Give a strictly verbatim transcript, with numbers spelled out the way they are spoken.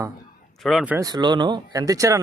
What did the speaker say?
చూడండి ఫ్రెండ్స్, లోను ఎంత ఇచ్చారన్న?